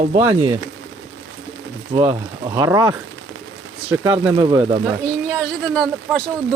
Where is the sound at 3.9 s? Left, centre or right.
Centre.